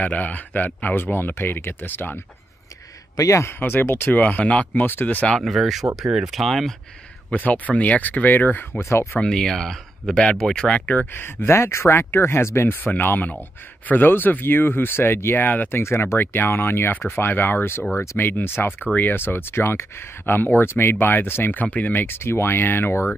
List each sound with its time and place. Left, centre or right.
0.0 s speech: left
3.2 s a man's voice: left
3.5 s speech: left
4.1 s speech: left
5.4 s speech: centre
7.2 s speech: left
8.7 s speech: left
9.2 s speech: centre
11.1 s speech: left
15.8 s speech: left
16.2 s speech: left
21.5 s speech: left